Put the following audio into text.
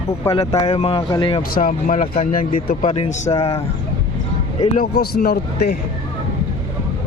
Po pala tayo, mga kalingap, sa Malacanang dito pa rin sa Ilocos Norte.